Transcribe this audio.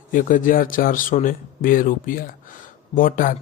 1402 રૂપિયા. બોટાદ.